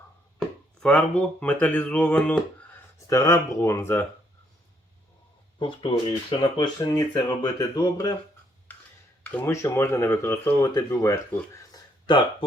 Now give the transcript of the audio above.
Фарбу металізовану, стара бронза. Повторюю, що на площині це робити добре, тому що можна не використовувати бюветку. Так,